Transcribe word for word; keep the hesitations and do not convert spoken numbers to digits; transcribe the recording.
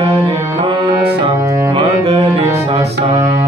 रे म सा म ग रे सा सा।